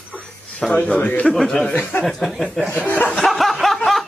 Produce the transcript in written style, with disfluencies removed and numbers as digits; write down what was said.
Scheiße.